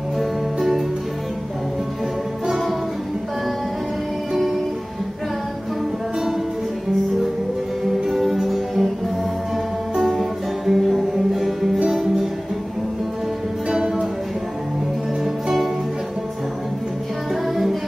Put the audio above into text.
เหตุใดเธอต้องไป รักของเราที่สวยงามจางหายไปไหน เพราะอะไร คำถามที่ค้างใน